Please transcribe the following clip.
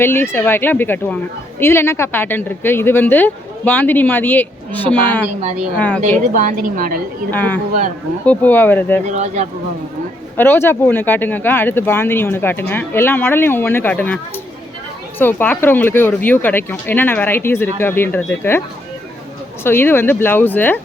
வெள்ளி செவ்வாய்க்கெலாம் அப்படி கட்டுவாங்க. இதில் என்னக்கா பேட்டர்ன் இருக்குது? இது வந்து பாந்தினி மாதிரியே சும்மா. பாந்தினி மாதிரி வரும். இந்த இது பாந்தினி மாடல். இது பூ பூவா இருக்கும். பூ பூவாக வருது. இது ரோஜா பூவா வரும். ரோஜா பூ ஒன்று காட்டுங்கக்கா. அடுத்து பாந்தினி ஒன்று காட்டுங்க. எல்லா மாடலையும் ஒவ்வொன்று காட்டுங்க. ஸோ பார்க்குறவங்களுக்கு ஒரு வியூ கிடைக்கும், என்னென்ன வெரைட்டிஸ் இருக்குது அப்படின்றதுக்கு. ஸோ இது வந்து ப்ளவுஸு.